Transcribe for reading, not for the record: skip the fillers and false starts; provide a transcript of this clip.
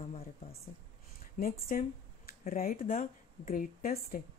हमारे पास। नेक्स्ट है write the greatest.